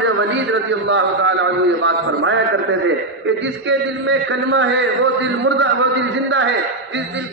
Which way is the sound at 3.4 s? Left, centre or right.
Right.